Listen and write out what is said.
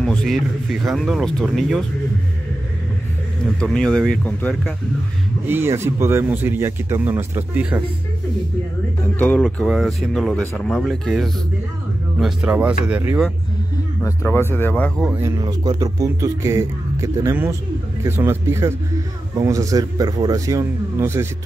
Vamos a ir fijando los tornillos. El tornillo debe ir con tuerca y así podemos ir ya quitando nuestras pijas en todo lo que va haciendo lo desarmable, que es nuestra base de arriba, nuestra base de abajo, en los cuatro puntos que tenemos, que son las pijas. Vamos a hacer perforación. No sé si